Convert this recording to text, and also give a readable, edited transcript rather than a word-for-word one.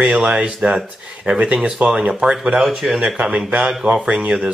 Realize that everything is falling apart without you, and they're coming back offering you this.